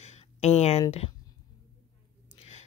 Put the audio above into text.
And